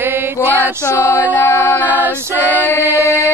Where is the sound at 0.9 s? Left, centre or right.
Left.